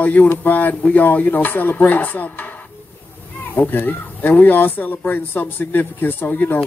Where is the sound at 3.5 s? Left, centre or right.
Left.